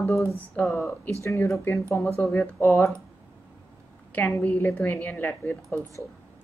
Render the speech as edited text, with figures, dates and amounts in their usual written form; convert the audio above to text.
Those Eastern European, former Soviet, or can be Lithuanian, Latvian also.